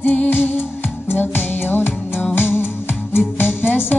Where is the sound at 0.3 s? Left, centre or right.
Left.